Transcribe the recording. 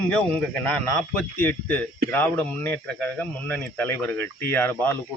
இங்கே உங்கள் நான் 48 திராவிட முன்னேற்ற கழக முன்னணி தலைவர்கள் TR Balu.